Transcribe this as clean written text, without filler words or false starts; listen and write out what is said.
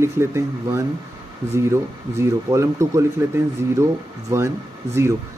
लिख लेते हैं 1 0 0, कॉलम 2 को लिख लेते हैं 0 1 0।